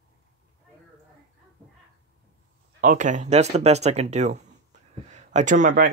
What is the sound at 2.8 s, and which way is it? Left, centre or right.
Speech, right.